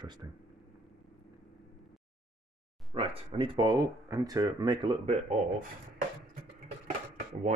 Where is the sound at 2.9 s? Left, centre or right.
Right.